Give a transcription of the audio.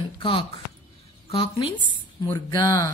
Cock. Cock means murga.